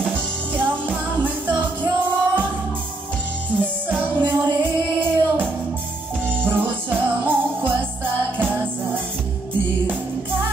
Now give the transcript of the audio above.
Chiamami Tokyo, tu sei il mio Rio, bruciamo questa casa di.